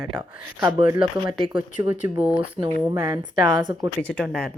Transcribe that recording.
കേട്ടോ. കബേർഡിലൊക്കെ മറ്റേ കൊച്ചു കൊച്ചു ബോ, സ്നോ മാൻ, സ്റ്റാർസ് ഒക്കെ ഒട്ടിച്ചിട്ടുണ്ടായിരുന്നു.